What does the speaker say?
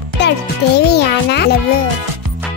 தேவையான அளவு.